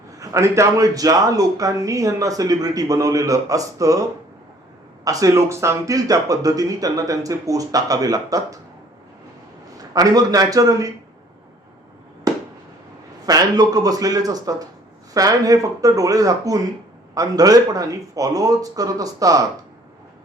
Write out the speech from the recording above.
आणि त्यामुळे ज्या लोकांनी ह्यांना सेलिब्रिटी बनवलेलं असतं, असे लोक सांगतील त्या पद्धतीने त्यांना त्यांचे पोस्ट टाकावे लागतात. आणि मग नॅचरली फॅन लोक बसलेलेच असतात. फॅन हे फक्त डोळे झाकून आंधळेपणाने फॉलोच करत असतात.